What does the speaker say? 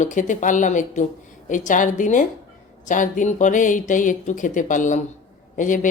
খেতে পারলাম একটু। এই 4 দিন পরে এইটাই একটু খেতে পারলাম। এই যে।